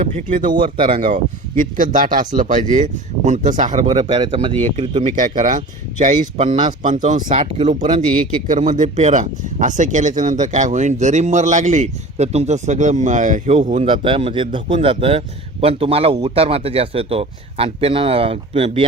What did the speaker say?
फेकले तर वर तरंगावं, इतकं दाट असलं पाहिजे. म्हणून तसं हरभरा पेरायचं म्हणजे एकरी तुम्ही काय करा, 40, 50, 55, 60 किलोपर्यंत एक एकरमध्ये पेरा. असं केल्याच्या नंतर काय होईल, जरी मर लागली तर तुमचं सगळं हे होऊन जातं, म्हणजे धकून जातं, पण तुम्हाला उतार मात्र जास्त येतो आणि पेना बिया.